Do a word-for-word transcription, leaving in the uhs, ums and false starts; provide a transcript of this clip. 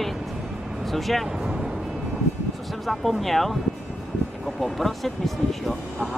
Cože? Co jsem zapomněl? Jako poprosit, myslíš, jo? Aha.